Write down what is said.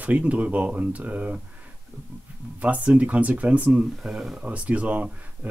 Frieden drüber und was sind die Konsequenzen aus dieser